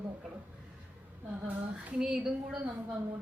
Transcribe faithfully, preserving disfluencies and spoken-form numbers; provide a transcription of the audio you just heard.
നോക്കണം. ആഹ് ഇനി ഇതും കൂടെ നമുക്ക് അങ്ങോട്ട്.